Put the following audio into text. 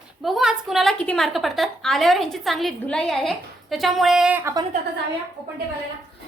बघू आज कुणाला किती मार्क पडतात. आल्यावर ह्यांची चांगली धुलाई आहे, त्याच्यामुळे आपण आता जाऊया ओपन टेबलला.